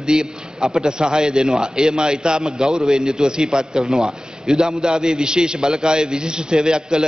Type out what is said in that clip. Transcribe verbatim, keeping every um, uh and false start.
අපට සහාය දෙනවා. එය මා ඉතාම ගෞරවයෙන් යුතුව සිහිපත් කරනවා. යුද හමුදාවේ විශේෂ බලකායේ විශේෂ සේවයක් කළ.